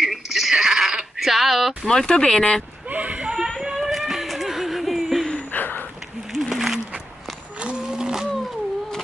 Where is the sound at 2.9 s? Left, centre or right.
Right.